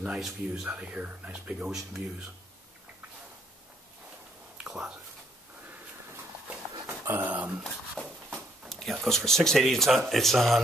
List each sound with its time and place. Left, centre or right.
0.0 s speech: centre
4.6 s speech: centre
6.9 s dog: right
8.0 s a sound: centre
8.6 s speech: centre